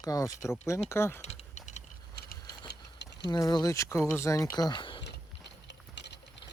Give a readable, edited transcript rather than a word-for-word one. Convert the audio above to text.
Така ось тропинка невеличка, вузенька.